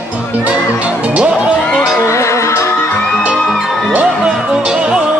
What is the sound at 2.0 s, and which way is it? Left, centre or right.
Music, left.